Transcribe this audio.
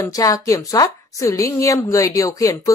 Tra kiểm soát, xử lý nghiêm người điều khiển phương.